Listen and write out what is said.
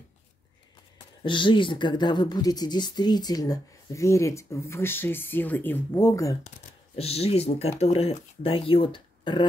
Жизнь, когда вы будете действительно верить в высшие силы и в Бога, жизнь, которая дает